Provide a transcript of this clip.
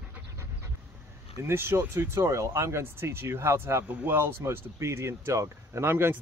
In this short tutorial, I'm going to teach you how to have the world's most obedient dog, and I'm going to